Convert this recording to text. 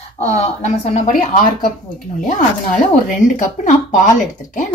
நம்ம சொன்னபடி 6 கப் வைக்கணும் இல்லையா, அதனால ஒரு 2 கப்பு நான் பால் எடுத்திருக்கேன்.